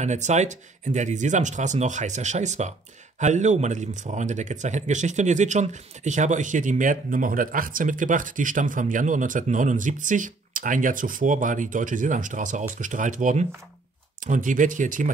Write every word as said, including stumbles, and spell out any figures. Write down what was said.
Eine Zeit, in der die Sesamstraße noch heißer Scheiß war. Hallo, meine lieben Freunde der gezeichneten Geschichte. Und ihr seht schon, ich habe euch hier die Mär Nummer hundertachtzehn mitgebracht. Die stammt vom Januar neunzehnhundertneunundsiebzig. Ein Jahr zuvor war die Deutsche Sesamstraße ausgestrahlt worden. Und die wird hier thematisiert.